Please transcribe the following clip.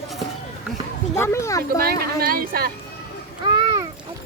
Kumain ka na maayos ah. Ah.